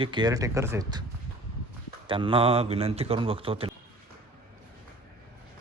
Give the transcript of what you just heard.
जे केअरटेकर्स आहेत त्यांना विनंती करून बघतो. ते.